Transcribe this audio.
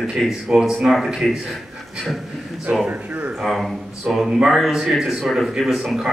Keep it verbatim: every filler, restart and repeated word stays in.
The case. Well, it's not the case. So, um, so Mario's here to sort of give us some.